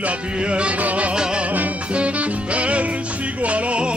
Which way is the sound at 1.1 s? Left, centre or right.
Centre.